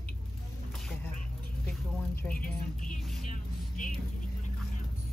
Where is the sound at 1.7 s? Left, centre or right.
Centre.